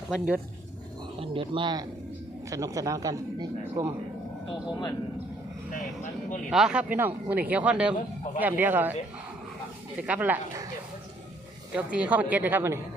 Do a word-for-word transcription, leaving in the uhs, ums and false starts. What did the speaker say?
วันหยุด วันหยุดมา สนุกสนานกันนี่กลุ่ม ตัวผมมัน ได้มันบริ อ๋อครับพี่น้องมื้อนี้เขียวค้อนเดิมแก้มเดียวก็ สิกลับแล้วละ จบที่ข้องเจ็ดเลยครับมื้อนี้